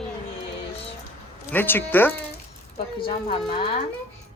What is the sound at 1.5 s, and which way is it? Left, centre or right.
Speech, centre.